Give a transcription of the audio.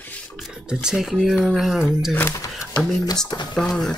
To take me around, I mean, Mr. Bartender.